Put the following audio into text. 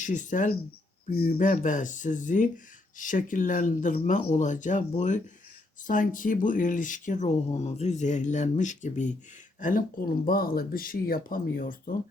Kişisel büyüme ve sizi şekillendirme olacak. Bu sanki bu ilişki ruhunuzu zehirlenmiş gibi. Elin kolun bağlı, bir şey yapamıyorsun.